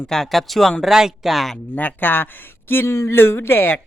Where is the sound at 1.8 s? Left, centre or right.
Left.